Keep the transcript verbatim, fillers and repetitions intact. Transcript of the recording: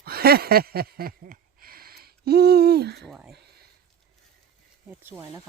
สวย เห็ดสวยนะคะ